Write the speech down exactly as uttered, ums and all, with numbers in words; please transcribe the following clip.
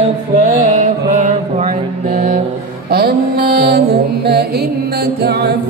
فاعف عنا. اللهم إنك عفو.